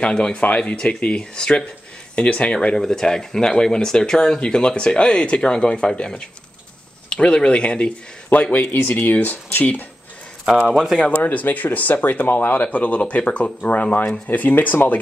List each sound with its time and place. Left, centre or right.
0.0 s speech: left
2.8 s speech: centre; by 9.8 s left
10.7 s speech: centre
11.1 s speech: left
12.6 s speech: left
14.0 s speech: centre
14.3 s speech: left